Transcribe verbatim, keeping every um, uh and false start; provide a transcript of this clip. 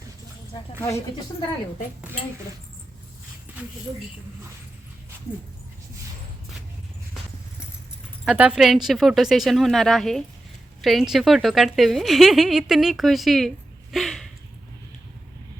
हे किती सुंदर आले होते. या इकडे. आता फ्रेंड्सचे फोटो सेशन होणार आहे. फ्रेंड्सचे फोटो काढते मी. इतनी खुशी.